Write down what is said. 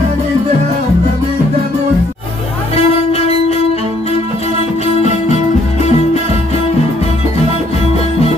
(no speech)